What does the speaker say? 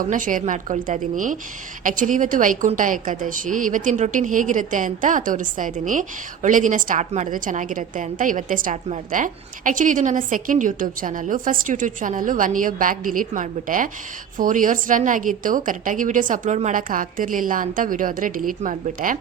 Share ಮಾಡ್ಕೊಳ್ತಾ ಇದ್ದೀನಿ. Actually ಇವತ್ತು ವೈಕುಂಠ ಏಕಾದಶಿ. ಇವತ್ತಿನ ರೊಟೀನ್ ಹೇಗಿರುತ್ತೆ ಅಂತ ತೋರಿಸ್ತಾ ಇದ್ದೀನಿ. ಒಳ್ಳೆ ದಿನ ಸ್ಟಾರ್ಟ್ ಮಾಡಿದ್ರೆ ಚೆನ್ನಾಗಿರುತ್ತೆ ಅಂತ ಇವತ್ತೇ ಸ್ಟಾರ್ಟ್ ಮಾಡಿದೆ. ಆ್ಯಕ್ಚುಲಿ ಇದು ನನ್ನ second YouTube channel. First YouTube channel 1 year back delete ಮಾಡಿಬಿಟ್ಟೆ. 4 ಇಯರ್ಸ್ ರನ್ ಆಗಿತ್ತು. ಕರೆಕ್ಟಾಗಿ ವೀಡಿಯೋಸ್ ಅಪ್ಲೋಡ್ ಮಾಡೋಕೆ ಆಗ್ತಿರ್ಲಿಲ್ಲ ಅಂತ ವಿಡಿಯೋ ಆದರೆ ಡಿಲೀಟ್ ಮಾಡಿಬಿಟ್ಟೆ.